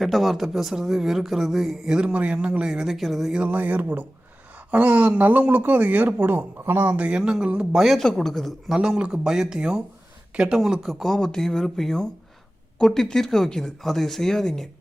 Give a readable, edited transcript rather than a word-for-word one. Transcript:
கெட்ட வார்த்தை பேசுகிறது, வெறுக்கிறது, எதிர்மறை எண்ணங்களை விதைக்கிறது, இதெல்லாம் ஏற்படும். ஆனால் நல்லவங்களுக்கும் அது ஏற்படும். ஆனால் அந்த எண்ணங்கள் வந்து பயத்தை கொடுக்குது. நல்லவங்களுக்கு பயத்தையும் கெட்டவங்களுக்கு கோபத்தையும் வெறுப்பையும் கொட்டி தீர்க்க வைக்கிது. அதை செய்யாதீங்க.